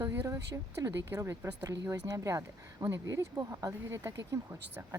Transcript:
Вірувавші — це люди, які роблять просто релігіозні обряди. Вони вірять в Бога, але вірять так, як їм хочеться. А